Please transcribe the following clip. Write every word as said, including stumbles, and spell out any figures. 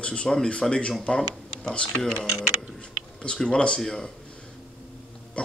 Que ce soit, mais il fallait que j'en parle parce que, euh, parce que voilà, c'est... Euh,